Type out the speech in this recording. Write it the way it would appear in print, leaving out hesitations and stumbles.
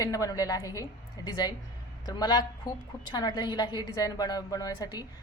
पेननं बनवलेलं आहे हे डिझाईन. तर मला खूप खूप छान वाटलं हिला हे डिझाईन बनवण्यासाठी.